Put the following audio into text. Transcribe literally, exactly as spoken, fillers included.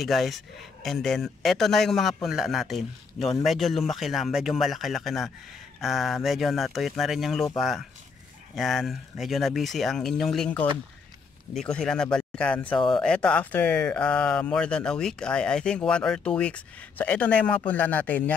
Guys. And then eto na yung mga punla natin. Yun, medyo lumaki na, medyo malaki-laki na. Uh, medyo natuyot na rin yung lupa. Yan, medyo na busy ang inyong lingkod. Hindi ko sila nabalikan. So eto, after uh, more than a week, I, I think one or two weeks. So eto na yung mga punla natin.